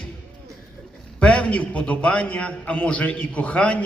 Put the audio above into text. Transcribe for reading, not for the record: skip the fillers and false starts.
Певні вподобання, а може, і кохання.